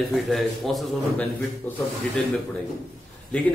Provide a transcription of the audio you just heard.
Benefit है, कौन से सोर्स में बेनिफिट, वो सब डिटेल में पढ़ेंगे। लेकिन।